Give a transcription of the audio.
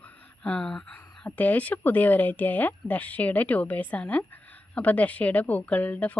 അത്യാവശ്യം പുതിയ വെറൈറ്റിയായ ദക്ഷയുടെ ട്യൂബേഴ്സാണ്. അപ്പോൾ ദക്ഷയുടെ പൂക്കളുടെ.